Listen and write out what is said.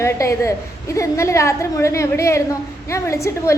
ഏട്ടാ ഇത്? ഇത് ഇന്നലെ രാത്രി മുഴുവൻ എവിടെയായിരുന്നു? ഞാൻ വിളിച്ചിട്ട് പോലും.